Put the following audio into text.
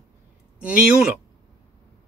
Ni uno.